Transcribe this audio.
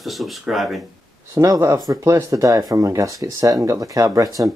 For subscribing. So now that I've replaced the diaphragm and gasket set and got the carburettor and